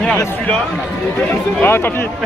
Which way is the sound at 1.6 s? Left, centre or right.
Left.